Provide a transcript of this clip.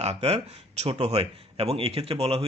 আকার ছোট হয়। এবং এক্ষেত্রে বলা হয়েছে।